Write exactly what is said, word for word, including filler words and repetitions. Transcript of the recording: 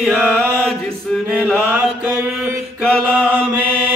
जिसने लाकर कलामे।